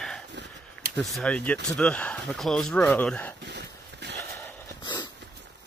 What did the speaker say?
This is how you get to the closed road.